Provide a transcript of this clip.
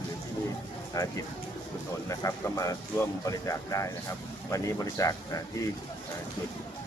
หรือที่มีจิตกุศลนะครับ ก็มาร่วมบริจาคได้นะครับ วันนี้บริจาคที่ จุด